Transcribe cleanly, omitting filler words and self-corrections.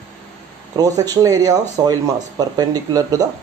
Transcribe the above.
Cross sectional area of soil mass perpendicular to the